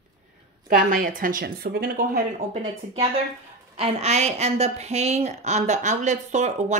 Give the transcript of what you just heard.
Got my attention. So we're gonna go ahead and open it together. And I end up paying on the outlet store.